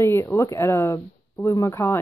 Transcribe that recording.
Look at a blue macaw.